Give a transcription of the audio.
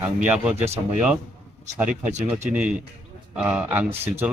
Ang miyabo je somoyo sarik phaisingo chini ang Silchar.